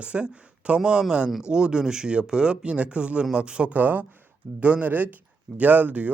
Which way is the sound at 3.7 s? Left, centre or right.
Right.